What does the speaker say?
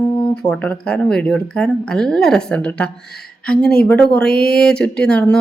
Photo എടുക്കാനും video എടുക്കാനും നല്ല രസമുണ്ട് കേട്ടോ. അങ്ങനെ ഇവിടെ കുറേ ചുറ്റി നടന്നു.